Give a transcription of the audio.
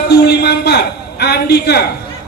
154 Andika.